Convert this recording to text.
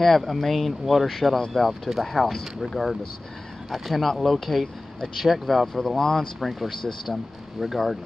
Have a main water shutoff valve to the house regardless. I cannot locate a check valve for the lawn sprinkler system regardless.